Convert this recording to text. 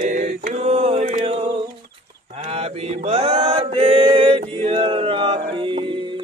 To you. Happy birthday, dear Rocky.